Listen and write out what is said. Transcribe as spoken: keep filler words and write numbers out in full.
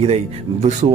இதை விசுவ.